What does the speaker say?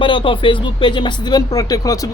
অথবা ফেসবুক পেজে মেসেজ দিবেন, প্রোডাক্টের খোলা ছবি।